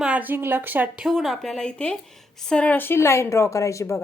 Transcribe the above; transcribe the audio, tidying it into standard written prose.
Margin लक्षात ठेवून आपल्याला इथे सरळ अशी लाईन ड्रॉ करायची बघा.